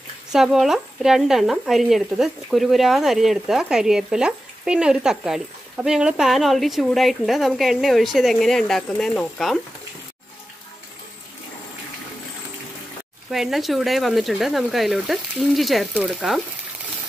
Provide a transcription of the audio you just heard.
സബോള രണ്ടെണ്ണം അരിഞ്ഞെടുത്തത്, കുരുകുരാന്ന് അരിഞ്ഞെടുത്ത കരിവേപ്പില, പിന്നെ ഒരു തക്കാളി. അപ്പോൾ ഞങ്ങൾ പാൻ ഓൾറെഡി ചൂടായിട്ടുണ്ട്. നമുക്ക് എണ്ണ ഒഴിച്ചത് എങ്ങനെയാണ് ഉണ്ടാക്കുന്നതെന്ന് നോക്കാം. അപ്പോൾ എണ്ണ ചൂടായി വന്നിട്ടുണ്ട്. നമുക്ക് അതിലോട്ട് ഇഞ്ചി ചേർത്ത് കൊടുക്കാം.